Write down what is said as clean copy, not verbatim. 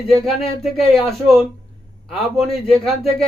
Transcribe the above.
যেখানে থেকেই আসুন, আপনি যেখান থেকে।